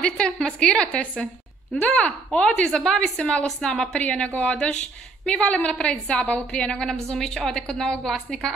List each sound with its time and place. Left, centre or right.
0.0 s a woman's voice: centre